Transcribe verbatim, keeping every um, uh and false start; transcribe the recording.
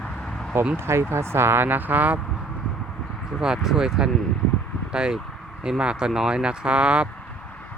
ผมไทยภาษานะครับ คิดว่าช่วยท่าน ได้ไม่มากก็น้อยนะครับ